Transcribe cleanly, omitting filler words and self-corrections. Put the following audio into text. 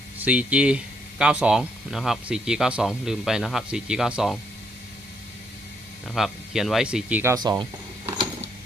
4G 92นะครับ 4G 92ลืมไปนะครับ 4G 92นะครับ เขียนไว้ 4G 92